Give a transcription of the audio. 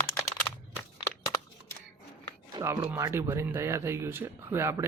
તો આપણું માટી ભરીને તૈયાર થઈ ગયું છે. હવે આપણે